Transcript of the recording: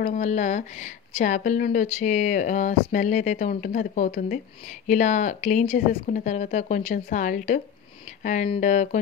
వల్ల చేపల నుండి వచ్చే స్మెల్ ఏదైతే ఉంటుందో అది పోతుంది. ఇలా క్లీన్ చేసేసుకున్న తర్వాత కొంచెం సాల్ట్ అండ్.